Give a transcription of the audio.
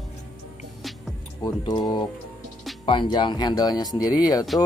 Untuk panjang handle-nya sendiri yaitu